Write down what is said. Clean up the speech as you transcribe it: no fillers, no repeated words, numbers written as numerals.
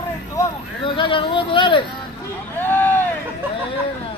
Vamos. No caiga, Cogote, dale. Buena.